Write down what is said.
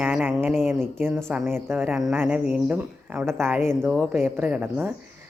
ഞാൻ അങ്ങനെ നിൽക്കുന്ന സമയത്ത് ഒരണ്ണാനെ വീണ്ടും അവിടെ താഴെ എന്തോ പേപ്പർ കിടന്ന്.